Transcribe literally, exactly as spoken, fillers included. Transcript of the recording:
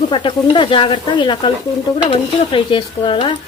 పట్టకుండా జాగ్రత్తగా ఇలా కలుపుకుంటూ కూడా మంచిగా ఫ్రై చేసుకోవాలా.